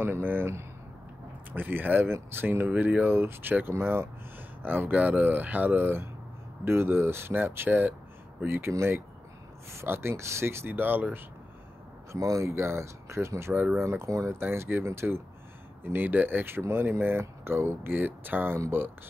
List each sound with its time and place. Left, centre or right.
0.0 s speech: right
1.5 s speech: right
4.6 s speech: right
12.1 s speech: right
14.4 s speech: right
15.8 s speech: right